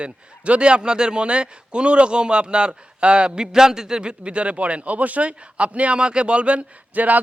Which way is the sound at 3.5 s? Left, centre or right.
Centre.